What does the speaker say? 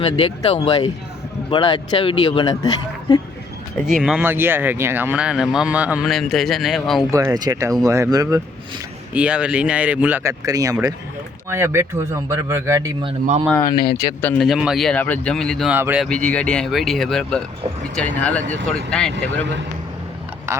मैं देखता हूँ भाई, बड़ा अच्छा वीडियो बनाता है. હજી મામા ગયા છે ક્યાંક હમણાં ને મામા અમને એમ થાય છે ને એમાં ઊભા છે, છેટા ઊભા છે, બરાબર. એ આવે એટલે એના હારે મુલાકાત કરીએ આપણે. હું અહીંયા બેઠો છું બરાબર ગાડીમાં ને મામા અને ચેતન ને જમવા ગયા ને આપણે જમી લીધું. આપણે આ બીજી ગાડી અહીંયા પડી છે, બરાબર. બિચારીની હાલત જે થોડીક ટાઈટ છે, બરાબર. આ.